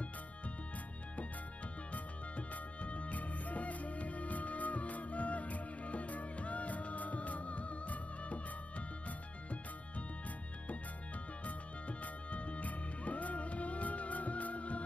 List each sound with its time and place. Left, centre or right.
1.9 s music: left
11.4 s music: left